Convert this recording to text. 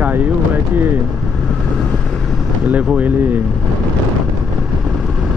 Caiu é que levou ele.